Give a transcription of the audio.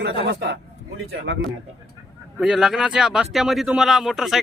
म्हणजे लग्नाच्या बस्त्यामध्ये तुम्हाला मोटरसायकल.